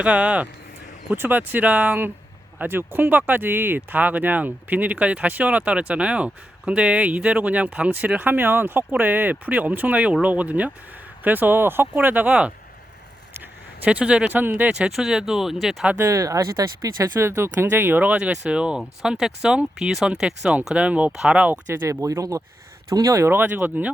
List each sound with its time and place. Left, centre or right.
0.0 s speech: centre
1.1 s speech: right
13.8 s speech: centre
14.7 s speech: centre
14.9 s speech: centre
16.0 s speech: right
17.2 s speech: right; by 20.5 s centre
20.7 s speech: right
21.8 s speech: right
23.2 s speech: right